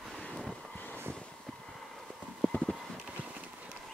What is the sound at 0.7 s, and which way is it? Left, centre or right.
Vehicle, left.